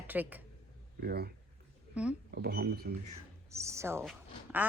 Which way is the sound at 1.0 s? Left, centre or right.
Right.